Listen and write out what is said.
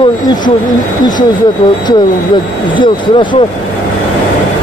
И что из этого, что, блядь, сделать хорошо?